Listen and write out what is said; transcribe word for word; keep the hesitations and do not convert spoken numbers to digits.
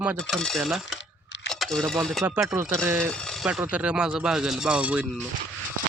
माझ्या फोनपेला. तेवढं माझं पेट्रोल तर पेट्रोल तर माझं भागेल भावा बहिणींनो.